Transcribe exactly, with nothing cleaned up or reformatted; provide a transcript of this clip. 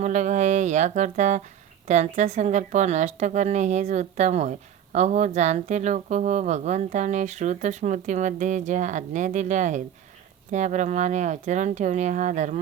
आहे. याकरता त्यांचा संकल्प नष्ट करणे हेच उत्तम होय. अहो जाणते लोकहो, भगवंताने श्रुतस्मृतीमध्ये ज्या आज्ञा दिल्या आहेत त्याप्रमाणे आचरण ठेवणे हा धर्म.